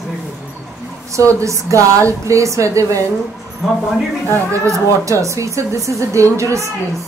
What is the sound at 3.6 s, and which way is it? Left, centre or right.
Speech, centre.